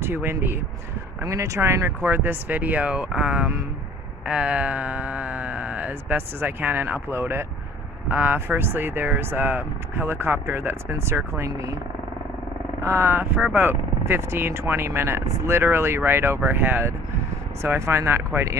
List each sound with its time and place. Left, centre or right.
0.0 s speech: right
1.2 s speech: right
2.0 s speech: right
12.8 s speech: right